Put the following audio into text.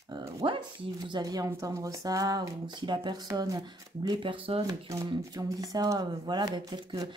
Ouais, si vous aviez à entendre ça, ou si la personne ou les personnes qui ont dit ça, voilà, ben, peut-être que